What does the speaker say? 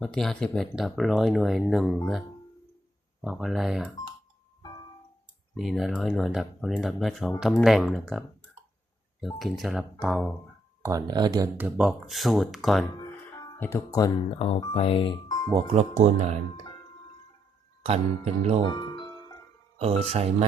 วันที่51ดับร้อยหน่วย1นะ ออกอะไรอ่ะ นี่นะร้อยหน่วยดับวันนี้ดับได้2ตำแหน่งนะครับ เดี๋ยวกินซาลาเปาก่อนเดี๋ยวบอกสูตรก่อน ให้ทุกคนเอาไปบวกลบคูณหาร กันเป็นโรค ไซเม